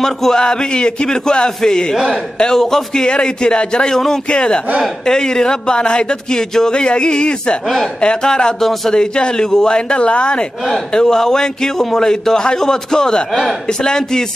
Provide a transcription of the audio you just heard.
Markuu aabi iyo kibir ku aafeeyey ee uu qofkii eray tiraa jaray unuunkeeda ee yidhi rabbaan ahay dadkii joogay agihiisa ee qaar addoonsaday jahligu waa indha la'aane ee uu haweenkii umulay dooxay ubadkooda islaantiisi.